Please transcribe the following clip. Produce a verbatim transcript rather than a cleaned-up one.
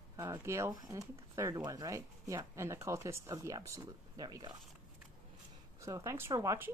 Uh, Gale, and I think the third one, right? Yeah, and the Cultist of the Absolute. There we go. So thanks for watching.